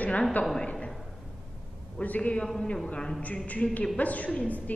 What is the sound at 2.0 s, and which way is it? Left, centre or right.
Speech, left.